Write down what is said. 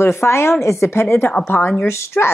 Glutathione is dependent upon your stress.